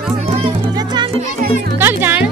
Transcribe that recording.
कख जाण?